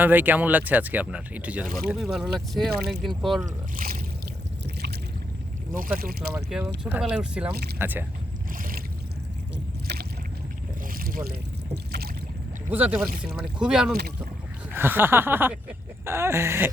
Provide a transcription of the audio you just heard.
ভাই, কেমন লাগছে আজকে আপনার, একটু যদি বলতেন। খুবই ভালো লাগছে, অনেকদিন পর নৌকাতে উঠলাম আর কি, এবং ছোটবেলায় উঠছিলাম। আচ্ছা। কি বলে বোঝাতে পারতেছি না, মানে খুবই আনন্দিত।